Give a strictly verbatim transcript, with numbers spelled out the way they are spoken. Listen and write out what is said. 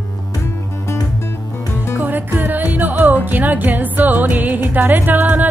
これくらいの大きな幻想に浸れたあな。